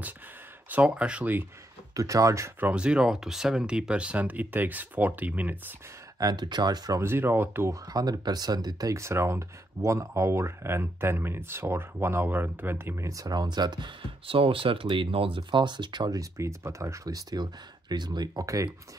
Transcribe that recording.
So actually to charge from 0 to 70% it takes 40 minutes, and to charge from 0 to 100% it takes around 1 hour and 10 minutes or 1 hour and 20 minutes, around that. So certainly not the fastest charging speeds, but actually still reasonably okay.